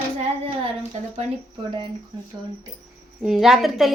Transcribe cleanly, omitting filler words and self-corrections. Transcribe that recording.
ఆదివారం కదా, పనికి పోవడానికి అనుకుంటూ ఉంటే. రాత్రి.